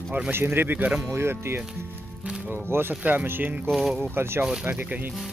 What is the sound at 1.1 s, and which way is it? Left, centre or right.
Speech, right.